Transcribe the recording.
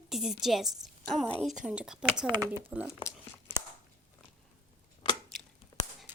Dizeceğiz. Ama ilk önce kapatalım bir bunu.